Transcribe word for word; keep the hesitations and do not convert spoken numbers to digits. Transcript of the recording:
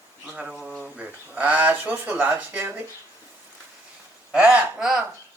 મારું બેટું આ શું શું લાવશે હવે? હે? હા.